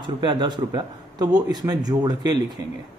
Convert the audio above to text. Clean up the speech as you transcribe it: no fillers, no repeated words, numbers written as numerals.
रुपया 10 रुपया, तो वो इसमें जोड़ के लिखेंगे।